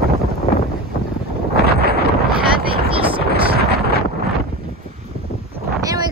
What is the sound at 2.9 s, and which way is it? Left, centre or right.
Vehicle, centre.